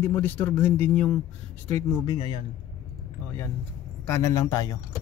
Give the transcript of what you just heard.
Hindi mo disturbuhin din yung straight moving. Ayan. O, ayan. Kanan lang tayo.